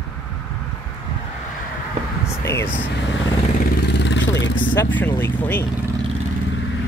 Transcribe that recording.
This thing is actually exceptionally clean.